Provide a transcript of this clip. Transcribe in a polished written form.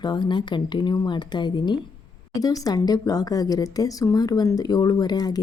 ಬ್ಲಾಗ್ನ continue ಮಾಡ್ತಾ ಇದ್ದೀನಿ. ಇದು ಸಂಡೇ ಬ್ಲಾಗ್ ಆಗಿರುತ್ತೆ. ಸುಮಾರು ಒಂದು 7:30 ಆಗಿದೆ.